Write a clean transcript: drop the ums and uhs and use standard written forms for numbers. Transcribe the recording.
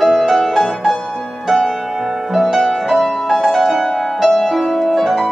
(no speech)